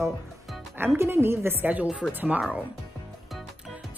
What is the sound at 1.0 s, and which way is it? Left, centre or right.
Speech, right.